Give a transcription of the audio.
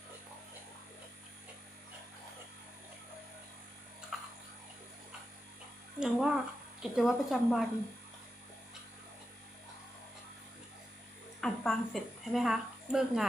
อย่างว่ากิจวัตรประจำวัน อัดฟางเสร็จใช่ไหมคะเลิกงาน